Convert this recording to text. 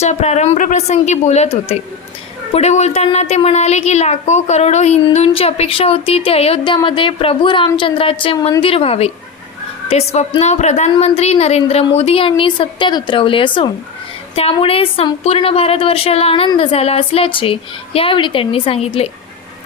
प्रारंभप्रसंगी बोलत होते. पुढे बोलताना ते म्हणाले की लाखो करोडो हिंदूंची अपेक्षा होती ते अयोध्यामध्ये प्रभू रामचंद्राचे मंदिर व्हावे. ते स्वप्न प्रधानमंत्री नरेंद्र मोदी यांनी सत्यात उतरवले असून त्यामुळे संपूर्ण भारतवर्षाला आनंद झाला असल्याचे यावेळी त्यांनी सांगितले.